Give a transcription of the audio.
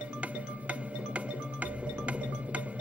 (no speech)